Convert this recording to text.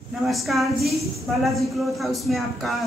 नमस्कार जी, Balaji cloth house में आपका